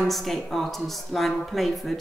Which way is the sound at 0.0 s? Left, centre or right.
Centre.